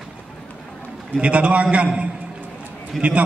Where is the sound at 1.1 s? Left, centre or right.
Right.